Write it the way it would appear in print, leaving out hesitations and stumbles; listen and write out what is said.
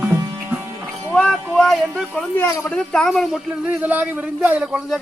குவா குவா என்று குழந்தையாகப்பட்டது தாமரை முட்டிலிருந்து இதழாக விரிந்து அதில் குழந்தையாக.